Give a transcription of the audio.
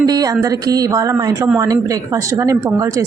అండి అందరికీ. ఇవాళ మా ఇంట్లో మార్నింగ్ బ్రేక్ఫాస్ట్గా నేను పొంగల్.